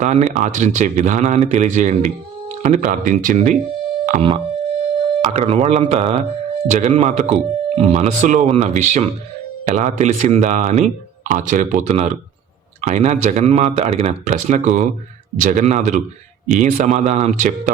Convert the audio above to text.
వ్రతాన్ని ఆచరించే విధానాన్ని తెలియజేయండి అని ప్రార్థించింది అమ్మ. అక్కడ వాళ్ళంతా జగన్మాతకు మనస్సులో ఉన్న విషయం ఎలా తెలిసిందా అని ఆశ్చర్యపోతున్నారు. అయినా జగన్మాత అడిగిన ప్రశ్నకు జగన్నాథుడు ఏం సమాధానం చెప్తాడో.